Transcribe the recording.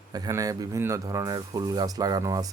এখানে বিভিন্ন ধরনের ফুল গাছ লাগানো আছে।